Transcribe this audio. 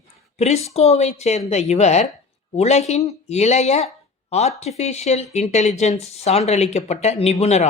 பிரிஸ்கோவைச் சேர்ந்த இவர் உலகின் இளைய ஆர்டிஃபிஷியல் இன்டெலிஜென்ஸ் சான்றளிக்கப்பட்ட நிபுணர்.